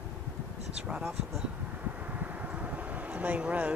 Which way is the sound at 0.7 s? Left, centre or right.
Centre.